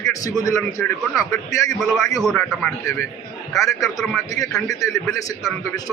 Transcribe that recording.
Ticket ಸಿಗುವುದಿಲ್ಲ ಅಂತ ಹೇಳಿಕೊಂಡು ನಾವು ಗಟ್ಟಿಯಾಗಿ ಬಲವಾಗಿ ಹೋರಾಟ ಮಾಡ್ತೇವೆ. ಕಾರ್ಯಕರ್ತರ ಮಾತಿಗೆ ಖಂಡಿತ ಇಲ್ಲಿ ಬೆಲೆ ಸಿಗ್ತಾರಂತ ವಿಶ್ವಾಸ.